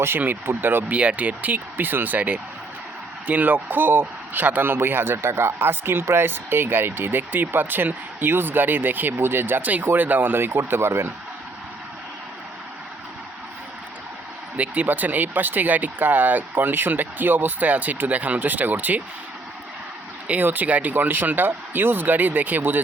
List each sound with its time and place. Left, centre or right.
0.2 s speech: right
0.9 s speech: right
14.5 s speech: right
20.2 s speech: right